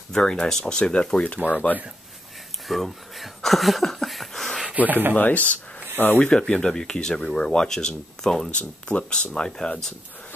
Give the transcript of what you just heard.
Very nice. I'll save that for you tomorrow, bud. Boom. Looking nice. We've got BMW keys everywhere, watches and phones and flips and iPads and